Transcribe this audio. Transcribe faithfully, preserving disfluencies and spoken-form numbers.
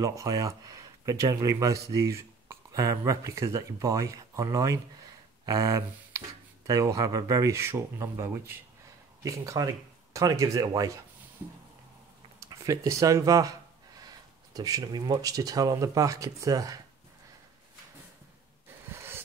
Lot higher, but generally most of these um, replicas that you buy online, um, they all have a very short number, which you can kind of kind of gives it away. Flip this over. There shouldn't be much to tell on the back. It's a